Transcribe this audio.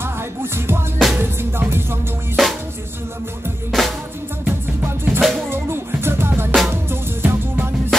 他还不习惯，人行道一双又一双，现实冷漠的眼光。他经常将自己灌醉，强迫融入这大染缸，走着脚步慢。